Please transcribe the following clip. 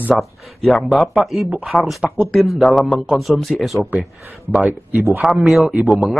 Zat yang Bapak Ibu harus takutin dalam mengkonsumsi SOP. Baik ibu hamil, ibu mengandung.